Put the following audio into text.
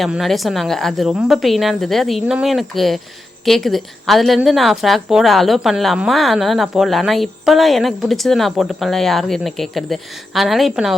முன்னாடியே சொன்னாங்க. அது ரொம்ப பெயினாக இருந்தது. அது இன்னமும் எனக்கு கேட்குது. அதுலேருந்து நான் ஃப்ராக் போட அலோவ் பண்ணல அம்மா, அதனால் நான் போடல. ஆனால் இப்போல்லாம் எனக்கு பிடிச்சது நான் போட்டுப்பேன்ல, யாரும் என்ன கேட்குறது. அதனால் இப்போ நான்.